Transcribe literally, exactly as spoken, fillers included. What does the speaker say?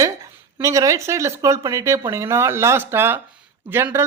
நீங்கள் ரைட் சைடில் ஸ்க்ரோல் பண்ணிகிட்டே போனீங்கன்னா லாஸ்ட்டாக ஜென்ரல்.